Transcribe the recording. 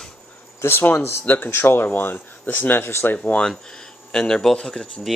This one's the controller one. This is Master Slave 1, and they're both hooked up to